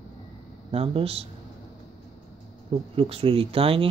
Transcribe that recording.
Numbers. Looks really tiny.